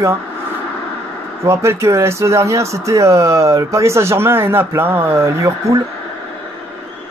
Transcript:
Hein. Je vous rappelle que la saison dernière, c'était le Paris Saint-Germain et Naples, hein, Liverpool.